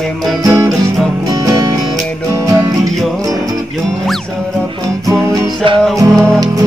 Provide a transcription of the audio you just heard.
Mergo tresnoku demi wedoan liya. Yo wis ora apa-apa, insyaallah.